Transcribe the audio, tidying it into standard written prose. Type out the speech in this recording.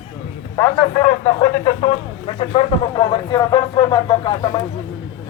Пан Насиров знаходиться тут, на четвертому поверсі, разом з своїми адвокатами.